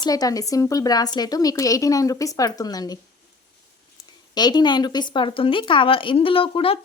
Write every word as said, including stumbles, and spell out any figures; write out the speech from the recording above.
Bracelet అండి, simple bracelet మీకు eighty nine rupees పడుతుందండి. Eighty nine rupees పడుతుంది. కావా ఇందులో కూడా.